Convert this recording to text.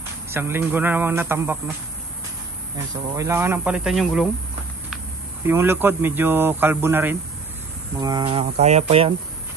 Isang linggo na namang natambak, no. Ayan, so kailangan ng palitan yung gulong. Yung likod medyo kalbo na rin. Mga kaya pa yan.